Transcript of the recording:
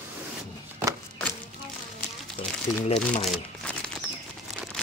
เปิดซิงเลนใหม่